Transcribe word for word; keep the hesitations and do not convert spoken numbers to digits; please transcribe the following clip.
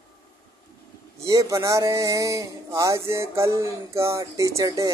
ये बना रहे हैं। आज कल इनका टीचर डे।